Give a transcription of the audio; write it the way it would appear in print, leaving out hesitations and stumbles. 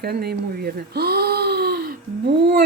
Неймовірне. Боже!